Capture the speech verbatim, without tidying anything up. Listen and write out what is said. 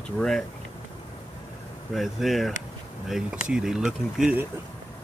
The rack right there. As you can see, they looking good.